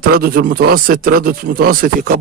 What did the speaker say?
تردد المتوسط، تردد المتوسط يكبر.